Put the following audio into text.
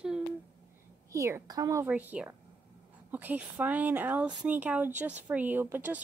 Here, come over here. Okay, fine, I'll sneak out just for you, but just